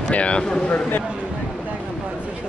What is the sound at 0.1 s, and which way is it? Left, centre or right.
Speech, left.